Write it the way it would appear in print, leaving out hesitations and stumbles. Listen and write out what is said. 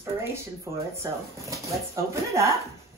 Inspiration for it, so let's open it up.